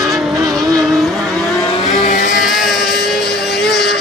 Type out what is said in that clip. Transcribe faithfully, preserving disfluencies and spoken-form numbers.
(no speech)